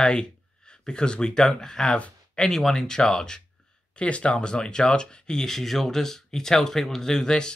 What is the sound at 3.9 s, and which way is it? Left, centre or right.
Speech, left.